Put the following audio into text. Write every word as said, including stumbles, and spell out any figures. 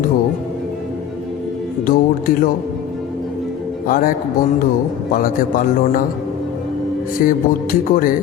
দৌড় দিল, আর এক বন্ধু পালাতে পারল না। সে বুদ্ধি করে।